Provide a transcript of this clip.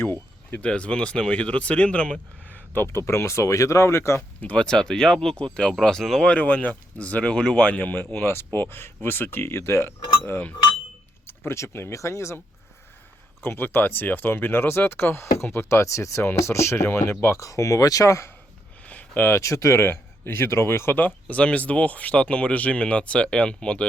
Йде з виносними гідроциліндрами, тобто примусова гідравліка, 20 яблуко, Т-образне наварювання. З регулюваннями у нас по висоті йде причіпний механізм. В комплектації автомобільна розетка, в комплектації це у нас розширювальний бак умивача, 4 гідровихода замість двох в штатному режимі на CN модель.